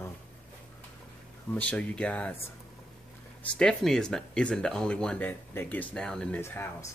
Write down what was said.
I'm gonna show you guys. Stephanie isn't the only one that gets down in this house.